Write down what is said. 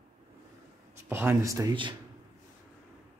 It's behind the stage.